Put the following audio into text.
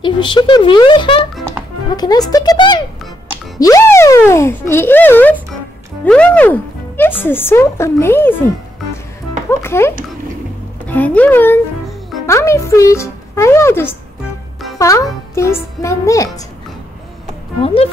If you shake it really hard, how can I stick it back? Yes, it is. Look, this is so amazing. Okay, anyone, Mommy Fridge, I like this. Found this magnet. Only.